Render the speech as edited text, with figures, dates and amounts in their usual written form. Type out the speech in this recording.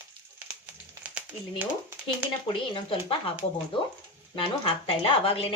ಇಲ್ಲಿ ನೀವು ಹಿಂಗಿನ ಪುಡಿ ಇನ್ನೊಂದು ಸ್ವಲ್ಪ ಹಾಕೋಬಹುದು, ನಾನು ಹಾಕ್ತಾ ಇಲ್ಲ. ಅವಾಗಲೇ.